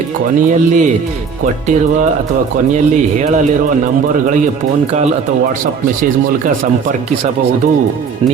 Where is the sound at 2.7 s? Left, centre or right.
Right.